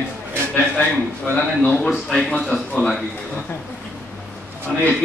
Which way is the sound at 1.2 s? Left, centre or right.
Left.